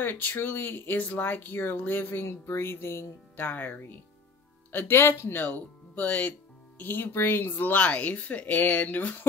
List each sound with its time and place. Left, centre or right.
0.0 s speech: left